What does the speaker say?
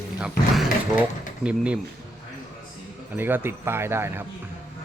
นี่ครับ โช้คนิ่มๆ อันนี้ก็ติดป้ายได้นะครับ